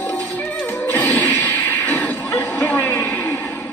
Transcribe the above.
Victory!